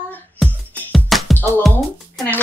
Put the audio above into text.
Alone? Can I